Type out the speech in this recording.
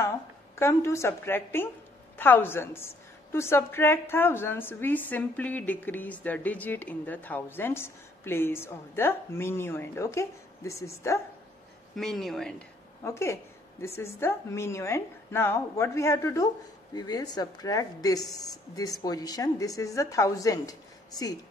Now come to subtracting thousands. To subtract thousands, we simply decrease the digit in the thousands place of the minuend. Okay, this is the minuend. Okay, this is the minuend. Now what we have to do? We will subtract this position. This is the thousand. See,